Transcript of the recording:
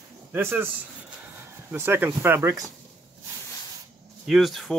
This is the second fabrics used for